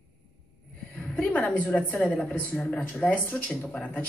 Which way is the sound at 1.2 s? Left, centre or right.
Left.